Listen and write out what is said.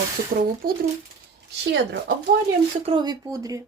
Цукрову пудру, щедро обвалюємо цукровій пудрі.